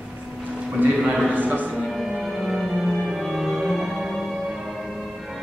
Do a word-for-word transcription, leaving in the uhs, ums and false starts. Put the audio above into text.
When Dave and I were discussing